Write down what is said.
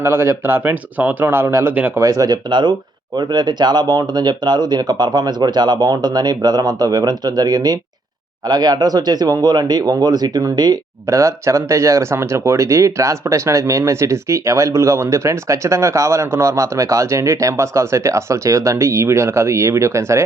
నెలలుగా చెప్తున్నారు ఫ్రెండ్స్. సంవత్సరం 4 నెలలు దీని యొక్క వయసుగా చెప్తున్నారు. కోడిపిల్ల అయితే చాలా బాగుంటుందని చెప్తున్నారు. దీని యొక్క పర్ఫార్మెన్స్ కూడా చాలా బాగుంటుందని బ్రదర్ మనతో వివరించడం జరిగింది. అలాగే అడ్రస్ వచ్చేసి ఒంగోలు అండి. ఒంగోలు సిటీ నుండి బ్రదర్ చరణ్ తేజ గారికి సంబంధించిన కోడిది. ట్రాన్స్పోర్టేషన్ అనేది మెయిన్ మెయిన్ సిటీస్కి అవైలబుల్గా ఉంది ఫ్రెండ్స్. ఖచ్చితంగా కావాలనుకున్న వారు మాత్రమే కాల్ చేయండి. Time pass calls అయితే అస్సలు చేయొద్దండి. ఈ వీడియోని కాదు, ఏ వీడియోకైనా సరే.